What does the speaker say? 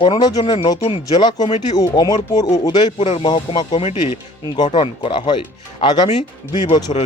15 জনের নতুন জেলা কমিটি ও অমরপুর ও উদয়পুরের মহকুমা কমিটি গঠন করা হয়। আগামী 2 বছরের।